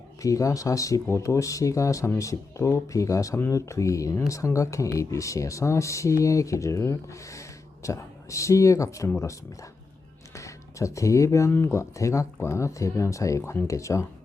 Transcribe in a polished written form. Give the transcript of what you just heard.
B가 45도, C가 30도, B가 3루트 2인 삼각형 ABC에서 C의 길이를, 자, C의 값을 물었습니다. 자, 대각과 대변 사이의 관계죠.